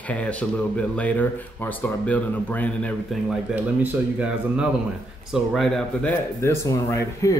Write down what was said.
Cash a little bit later or start building a brand and everything like that. Let me show you guys another one. So right after that, this one right here.